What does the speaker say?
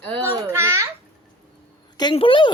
กองกลาง เก่งปะเลอ